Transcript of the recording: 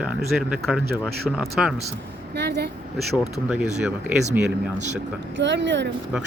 Yani üzerimde karınca var. Şunu atar mısın? Nerede? Şortumda geziyor bak. Ezmeyelim yanlışlıkla. Görmüyorum. Bak.